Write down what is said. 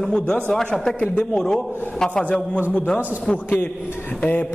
Mudanças. Eu acho até que ele demorou a fazer algumas mudanças, porque